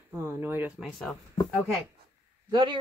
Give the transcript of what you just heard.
A little annoyed with myself. Okay. Go to your